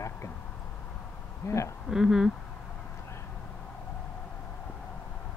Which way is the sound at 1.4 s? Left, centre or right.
Left.